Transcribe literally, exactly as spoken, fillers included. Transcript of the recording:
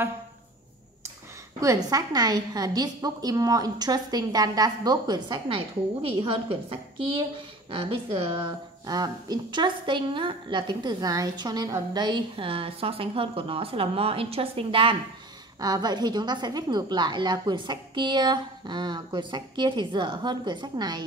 Quyển sách này, uh, this book is more interesting than that book. Quyển sách này thú vị hơn quyển sách kia. À, bây giờ uh, interesting á, là tính từ dài, cho nên ở đây uh, so sánh hơn của nó sẽ là more interesting than. À, vậy thì chúng ta sẽ viết ngược lại là quyển sách kia, à, quyển sách kia thì dở hơn quyển sách này.